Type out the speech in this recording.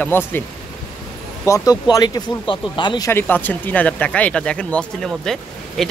Muslin কত কোয়ালিটিফুল, কত দামি শাড়ি পাচ্ছেন 3000 টাকায়। এটা দেখেন মসলিনের মধ্যে, এটা।